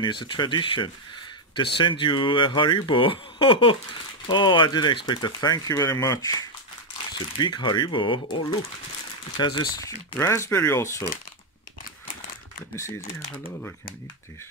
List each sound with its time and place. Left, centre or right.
0.0 s speech: centre
12.7 s speech: centre